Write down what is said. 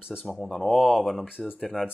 Precisa ser uma conta nova, não precisa ter nada.